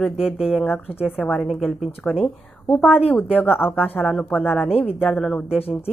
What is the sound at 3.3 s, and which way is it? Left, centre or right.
Speech, left.